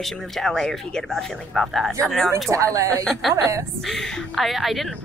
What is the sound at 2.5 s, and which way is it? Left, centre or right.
Speech, right.